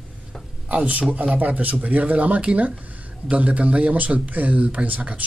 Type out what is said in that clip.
A la parte superior de la máquina, donde tendríamos el prensacápsulas.